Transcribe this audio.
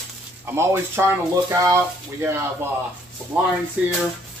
I'm always trying to look out. We have some lines here.